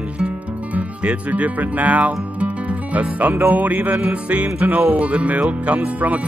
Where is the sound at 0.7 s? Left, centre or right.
Right.